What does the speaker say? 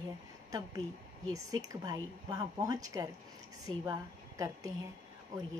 है, तब भी ये सिख भाई वहाँ पहुँचकर सेवा करते हैं और ये।